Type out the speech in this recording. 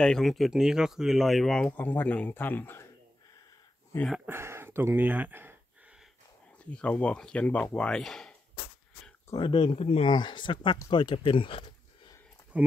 ใจของจุดนี้ก็คือรอยเว้าของผนังถ้ำ นี่ฮะตรงนี้ฮะ ที่เขาบอกเขียนบอกไว้ ก็เดินขึ้นมาสักพักก็จะเป็น